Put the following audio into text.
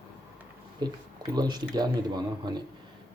Pek kullanışlı gelmedi bana. Hani.